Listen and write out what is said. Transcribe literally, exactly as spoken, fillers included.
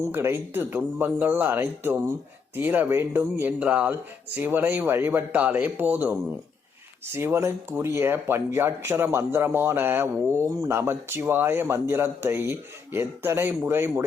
கிடைத்து துன்பங்கள் அனைத்தும் தீர வேண்டும் என்றால் சிவனை வழிபட்டாலே போதும். சிவனுக்குரிய பஞ்சாட்சர மந்திரமான ஓம் நமச்சிவாய மந்திரத்தை எத்தனை முறை.